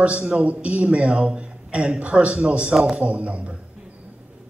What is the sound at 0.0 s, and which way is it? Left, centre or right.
A man's voice, right.